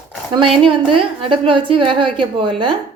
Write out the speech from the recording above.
நம்ம இனி வந்து அடுப்பில் வச்சு வேக வைக்க போகல.